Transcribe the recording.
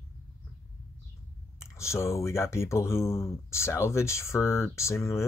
So we got people who salvaged for seemingly